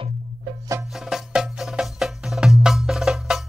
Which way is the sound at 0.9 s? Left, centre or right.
Centre.